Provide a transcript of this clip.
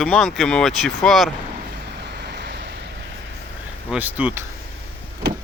Туманки, омивачі фар. Ось тут.